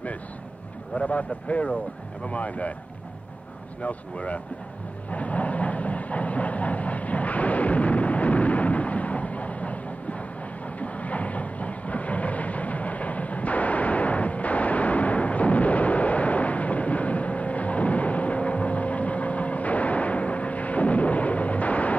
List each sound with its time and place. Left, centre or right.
0.9 s speech: left
3.8 s speech: left
5.1 s train: left